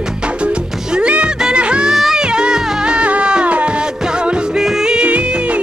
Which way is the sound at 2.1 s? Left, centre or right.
Right.